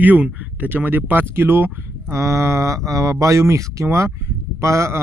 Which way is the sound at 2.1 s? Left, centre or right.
Right.